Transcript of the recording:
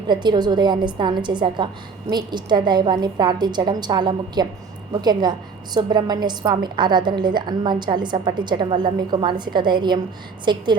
ప్రతిరోజు ఉదయాన్నే స్నానం చేశాక మీ ఇష్ట దైవాన్ని ప్రార్థించడం చాలా ముఖ్యం. ముఖ్యంగా సుబ్రహ్మణ్య స్వామి ఆరాధన లేదా హనుమాన్ చాలీసా పఠించడం వల్ల మీకు మానసిక ధైర్యం, శక్తి.